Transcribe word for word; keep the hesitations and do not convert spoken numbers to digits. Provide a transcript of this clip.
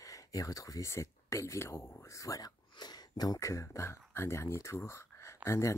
Et retrouver cette belle ville rose. Voilà. Donc, euh, ben, un dernier tour, un dernier.